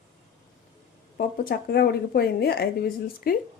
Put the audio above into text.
పప్పు చక్కగా ఉడికిపోయింది 5 విజిల్స్కి.